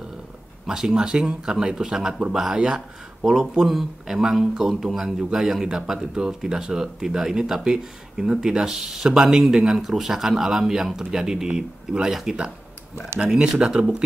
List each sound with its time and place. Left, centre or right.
0.7 s speech: centre